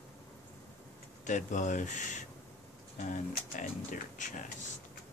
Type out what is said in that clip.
Dead bush and ender chest.